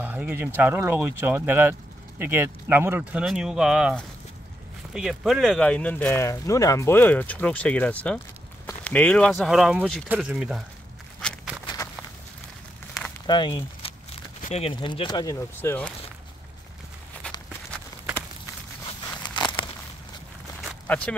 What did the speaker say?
이게 지금 잘 올라오고 있죠. 내가 이렇게 나무를 트는 이유가 이게 벌레가 있는데 눈에 안 보여요. 초록색이라서. 매일 와서 하루 한 번씩 털어줍니다. 다행히 여기는 현재까지는 없어요. 아침에.